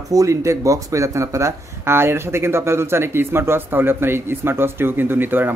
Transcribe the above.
ফুল intact box পেয়ে যাচ্ছেন আপনারা। আর এর সাথে কিন্তু আপনারা যদি চান একটি স্মার্ট ওয়াচ, তাহলে আপনারা এই স্মার্ট ওয়াচটিও কিন্তু নিতে পারেন।